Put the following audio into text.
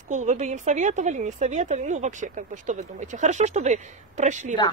School, вы бы им советовали, не советовали? Ну, вообще, как бы, что вы думаете? Хорошо, что вы прошли Да.